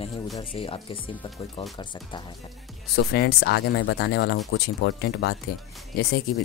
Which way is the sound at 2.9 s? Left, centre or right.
Left.